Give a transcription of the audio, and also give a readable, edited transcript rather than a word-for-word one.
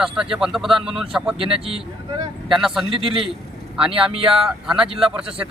राष्ट्राचे पंतप्रधान म्हणून शपथ घेण्याची त्यांना संधी दिली आणि आम्ही या ठाणा जिल्हा परिषद क्षेत्रात.